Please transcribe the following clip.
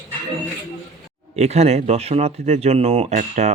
এখানে দর্শনার্থীদের জন্য একটা